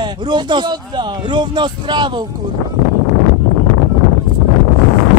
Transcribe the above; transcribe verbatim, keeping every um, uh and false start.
Równo, równo z trawą, kurwa.